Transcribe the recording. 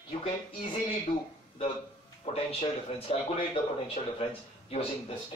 You can easily do the potential difference, calculate the potential difference using this.